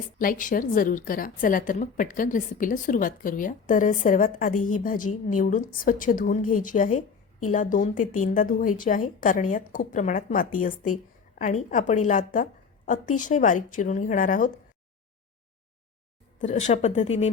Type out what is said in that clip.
Like, share जरूर करा. चला तर मग पटकन रेसिपीला सुरुवात करूया. तर सर्वात आधी ही भाजी निवडून स्वच्छ धुवून घ्यायची आहे. हिला 2 ते 3दा धुवायची आहे, कारण यात खूप प्रमाणात माती असते. आणि आपण हिला आता अतिशय बारीक चिरून घेणार आहोत. तर अशा पद्धतीने.